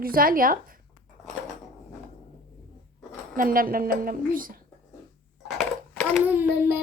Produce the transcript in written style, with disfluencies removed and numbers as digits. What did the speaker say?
Güzel yap. Nem nem nem nem nem. Güzel. Anne.